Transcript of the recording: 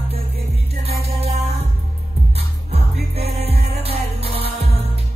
අතගේ පිට නැගලා අපි පෙරහැර බැලුවා.